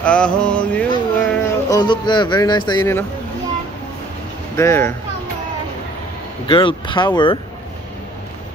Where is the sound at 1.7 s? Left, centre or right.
Centre.